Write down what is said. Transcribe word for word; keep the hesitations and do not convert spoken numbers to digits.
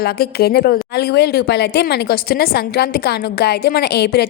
అలాగే కేంద్ర ప్రభుత్వం నాలుగు వేల రూపాయలు అయితే మనకి వస్తున్న సంక్రాంతి కానుకగా అయితే మన ఏపీ.